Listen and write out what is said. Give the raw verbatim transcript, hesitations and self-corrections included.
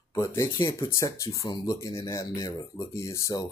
But they can't protect you from looking in that mirror, looking yourself.